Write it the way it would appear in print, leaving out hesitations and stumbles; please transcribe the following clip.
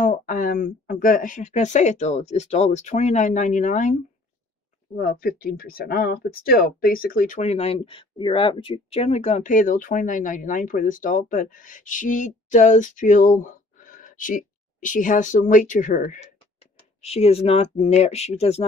I'm gonna say it though, this doll was $29.99. Well, 15% off, but still, basically 29. Your average, you're generally going to pay though $29.99 for this doll, but she does feel she has some weight to her. She is not she does not.